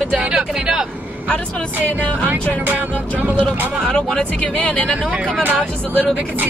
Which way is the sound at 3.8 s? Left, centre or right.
Centre.